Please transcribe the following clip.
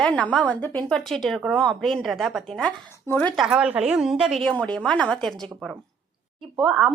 நம்ம வந்து பின்பற்றிட்டு இருக்கிறோம் அப்படின்றத பற்றின முழு தகவல்களையும் இந்த வீடியோ மூலியமாக நம்ம தெரிஞ்சுக்க போகிறோம். இப்போது.